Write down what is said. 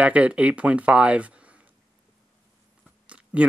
Back at 8.5, you